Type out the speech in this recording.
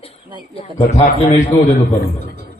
कथा आपली नाहीच ना उद्या दुपारून.